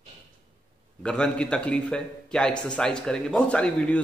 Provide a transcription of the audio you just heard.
गर्दन की तकलीफ है, क्या एक्सरसाइज करेंगे, बहुत सारी वीडियोस।